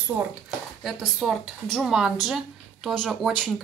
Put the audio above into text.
Сорт. Это сорт Джуманджи. Тоже очень